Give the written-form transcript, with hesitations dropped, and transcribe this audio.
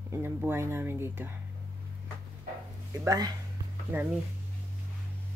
Yun ang buhay namin dito. Diba? Nami.